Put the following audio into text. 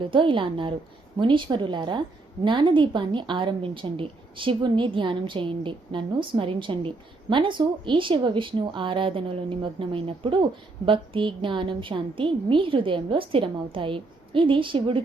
ఇలా అన్నారు: మునీశ్వరులారా, జ్ఞానదీపాన్ని ఆరంభించండి. శివుణ్ణి ధ్యానం చేయండి, నన్ను స్మరించండి. మనసు ఈ శివ విష్ణు ఆరాధనలో నిమగ్నమైనప్పుడు భక్తి, జ్ఞానం, శాంతి మీ హృదయంలో స్థిరమవుతాయి. ఇది శివుడి.